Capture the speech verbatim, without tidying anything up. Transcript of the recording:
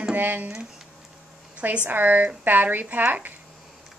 And then place our battery pack.